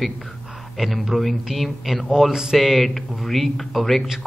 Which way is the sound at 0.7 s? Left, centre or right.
Centre.